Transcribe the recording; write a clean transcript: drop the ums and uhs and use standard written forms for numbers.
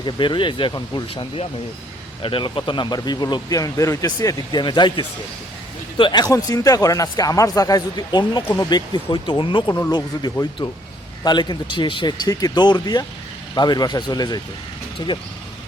বেরোই, এই যে এখন গুলশান দিয়ে আমি, এটা হলো কত নাম্বার বিবলোক দিয়ে আমি বেরোইতেছি, এদিক দিয়ে আমি যাইতেছি আর কি। তো এখন চিন্তা করেন, আজকে আমার জায়গায় যদি অন্য কোনো ব্যক্তি হইতো, অন্য কোনো লোক যদি হইতো, তাহলে কিন্তু সে ঠিকই দৌড় দিয়া ভাবির বাসায় চলে যাইতো, ঠিক আছে।